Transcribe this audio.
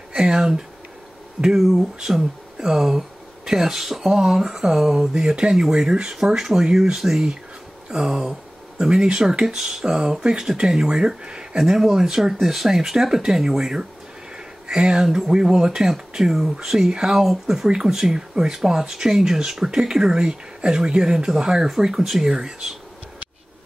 And do some tests on the attenuators. First, we'll use the Mini-Circuits fixed attenuator, and then we'll insert this same step attenuator, and we will attempt to see how the frequency response changes, particularly as we get into the higher frequency areas.